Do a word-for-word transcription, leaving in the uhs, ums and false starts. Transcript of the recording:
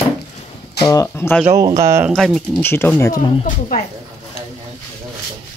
Ờ, cái rau cái cái mình chỉ đâu nhỉ thì mà.